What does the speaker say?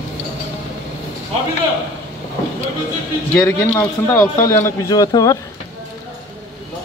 Gerginin altında 6 alyanlık bir cıvata var.